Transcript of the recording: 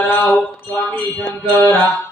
राहो स्वामी शंकरा.